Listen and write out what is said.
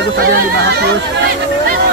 Bagus tadi yang dibahas, Gus.